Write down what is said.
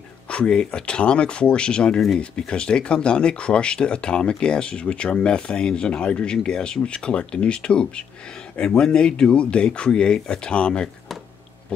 Create atomic forces underneath because they come down, they crush the atomic gases, which are methanes and hydrogen gases, which collect in these tubes. And when they do, they create atomic